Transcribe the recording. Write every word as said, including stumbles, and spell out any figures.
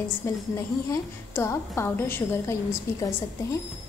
Milk नहीं है तो आप पाउडर शुगर का यूज़ भी कर सकते हैं।